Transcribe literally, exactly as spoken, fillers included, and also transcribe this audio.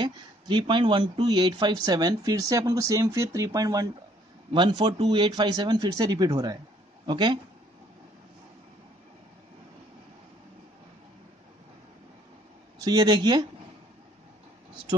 Three point one two eight five seven फिर से अपन को सेम फिर three point one one four two eight five seven फिर से रिपीट हो रहा है। ओके, सो ये देखिए।